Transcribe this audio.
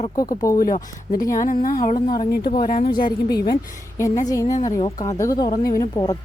ഉറക്കമൊക്കെ പോകുമല്ലോ. എന്നിട്ട് ഞാൻ എന്നാൽ അവളൊന്ന് ഉറങ്ങിയിട്ട് പോരാന്ന് വിചാരിക്കുമ്പോൾ ഇവൻ എന്നാ ചെയ്യുന്നതെന്നറിയോ? കതക് തുറന്ന് ഇവന്.